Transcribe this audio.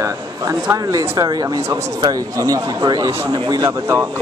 And tonally it's very, I mean, it's obviously very uniquely British, and we love a dark